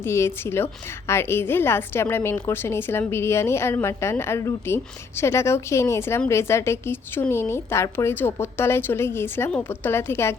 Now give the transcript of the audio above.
দিয়েছিল। আর এই যে লাস্টে আমরা মেন কোর্সে নিয়েছিলাম বিরিয়ানি আর মাটন আর রুটি, সেটাকেও খেয়ে নিয়েছিলাম। ডেজার্টে কিচ্ছু নিইনি। তারপরে যে ওপরতলায় চলে গিয়েছিলাম, ওপরতলা থেকে এক